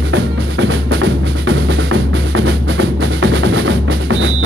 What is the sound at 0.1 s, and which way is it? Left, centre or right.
Drum, right.